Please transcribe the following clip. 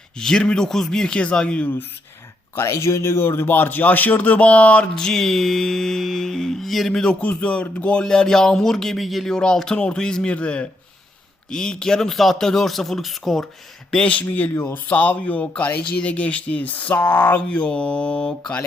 29 bir kez daha gidiyoruz. Kaleci önde gördü Barci. Aşırdı Barci. 29-4. Goller yağmur gibi geliyor Altınordu İzmir'de. İlk yarım saatte 4-0'lık skor. 5 mi geliyor? Savio kaleciyi de geçti. Savio kale.